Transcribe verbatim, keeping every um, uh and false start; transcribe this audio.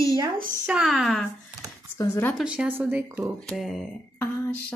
Așa! Spânzuratul și asul de cupe. Așa.